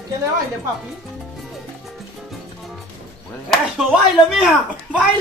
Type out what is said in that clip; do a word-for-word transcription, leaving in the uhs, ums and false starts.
Que le baile, papi. Eso, baile, mija, baile.